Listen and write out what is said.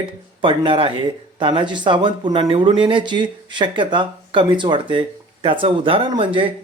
पडणार आहे. तानाजी सावंत पुन्हा निवडून येण्याची शक्यता कमीच वाटते. त्याचं उदाहरण म्हणजे.